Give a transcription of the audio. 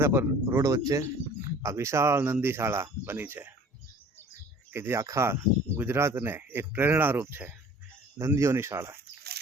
પર રોડ વચ્ચે આ વિશાળ નંદી શાળા બની છે કે જે આખા ગુજરાતને એક પ્રેરણારૂપ છે, નંદીઓની શાળા.